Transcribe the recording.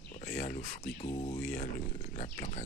Il y a le frigo, il y a la plaque à